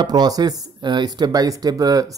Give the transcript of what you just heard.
Process step by step.